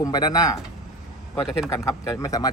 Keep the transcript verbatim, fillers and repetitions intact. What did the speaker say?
คุมไปด้านหน้า ก็จะเช่นกันครับ จะไม่สามารถ